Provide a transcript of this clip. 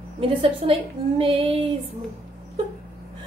Me decepcionei mesmo.